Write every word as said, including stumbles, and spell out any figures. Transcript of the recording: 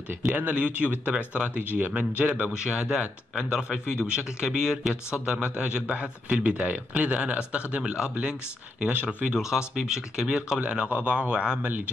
لأن اليوتيوب اتبع استراتيجية من جلب مشاهدات عند رفع الفيديو بشكل كبير يتصدر نتائج البحث في البداية. لذا أنا أستخدم ال uplinks لنشر الفيديو الخاص بي بشكل كبير قبل أن أضعه عاما.